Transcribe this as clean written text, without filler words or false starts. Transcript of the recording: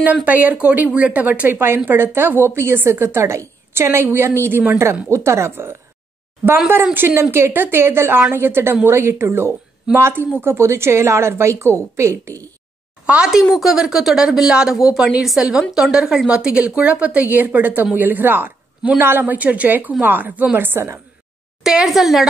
சின்னம், பெயர், கொடி உள்ளிட்டவற்றை பயன்படுத்த OPSக்கு தடை. சென்னை உயர்நீதிமன்றம் உத்தரவு. பம்பரம் சின்னம் கேட்டு தேர்தல் ஆணையத்திடம் முறையிட்டுள்ளோம். மதிமுக பொதுச் செயலாளர் வைகோ பேட்டி. அதிமுகவிற்கு தொடர்பில்லாத ஓ பன்னீர்செல்வம் தொண்டர்கள் மத்தியில் குழப்பத்தை ஏற்படுத்த முயல்கிறார். முன்னாள் அமைச்சர் ஜெயக்குமார் விமர்சனம். தேர்தல்.